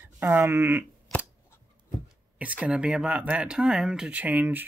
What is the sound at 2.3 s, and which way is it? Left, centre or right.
Speech, centre.